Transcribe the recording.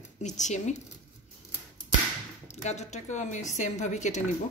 নিচ্ছি আমি। গাজরটাকেও আমি সেমভাবে কেটে নিব।